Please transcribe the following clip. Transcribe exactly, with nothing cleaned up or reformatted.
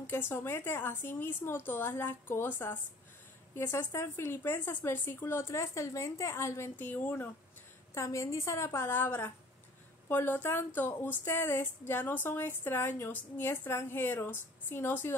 Que somete a sí mismo todas las cosas. Y eso está en Filipenses versículo tres del veinte al veintiuno. También dice la palabra: por lo tanto, ustedes ya no son extraños ni extranjeros, sino ciudadanos.